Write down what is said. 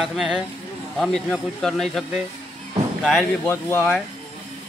हाथ में है, हम इसमें कुछ कर नहीं सकते। ट्रायल भी बहुत हुआ है।